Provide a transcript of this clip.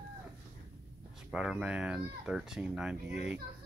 Spider-Man 1398.